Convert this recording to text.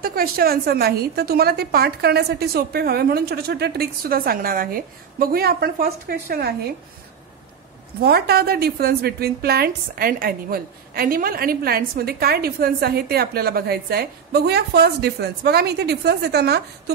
Question answer नाही, तर तुम्हाला ते पाठ करण्यासाठी सोपे व्हावे म्हणून छोटे छोटे ट्रिक्स सुद्धा सांगणार आहे. बघूया आपण. फर्स्ट क्वेश्चन आहे, What are the difference between plants and animal? Animal आणि प्लांट्समध्ये काय डिफरन्स आहे ते आपल्याला बघायचं आहे. बघूया फर्स्ट डिफरन्स. बघा, मी इथे डिफरन्स देताना.